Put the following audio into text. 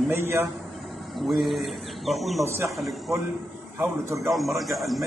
علمية. وبقول نصيحة للكل، حاولوا ترجعوا لمراجع علمية.